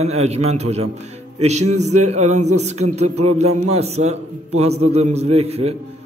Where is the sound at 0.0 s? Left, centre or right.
Right.